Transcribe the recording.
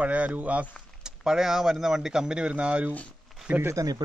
പഴയ ആ വരുന്ന വണ്ടി കമ്പനി വരുന്ന ആ ഒരു ഫിനിഷിൽ തന്നെ.